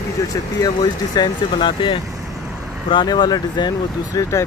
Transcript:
की जो छत्ती है वो इस डिज़ाइन से बनाते हैं, पुराने वाला डिज़ाइन वो दूसरे टाइप।